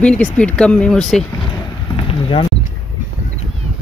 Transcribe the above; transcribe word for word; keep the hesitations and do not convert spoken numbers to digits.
की स्पीड कम है मुझसे। जान।